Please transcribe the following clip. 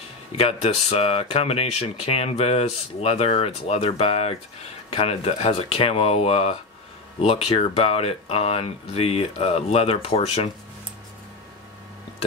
You got this combination canvas, leather, it's leather backed, kind of has a camo look here about it on the leather portion.